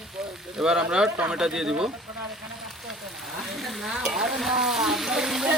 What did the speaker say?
এবার আমরা টমেটো দিয়ে দিব।